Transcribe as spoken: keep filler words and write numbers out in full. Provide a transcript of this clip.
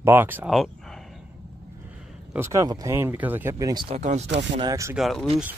box out. It was kind of a pain because I kept getting stuck on stuff when I actually got it loose.